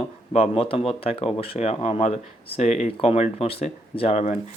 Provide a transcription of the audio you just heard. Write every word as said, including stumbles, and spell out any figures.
বা মতামত থাকে, অবশ্যই আমার সে এই কমেন্ট বক্সে জানাবেন।